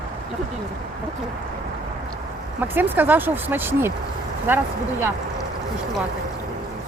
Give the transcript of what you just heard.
Максим сказав, що смачні. Зараз буду я куштувати.